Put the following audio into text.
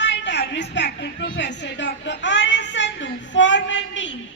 Invite our respected Professor Dr. R.S. Sandhu, former Dean.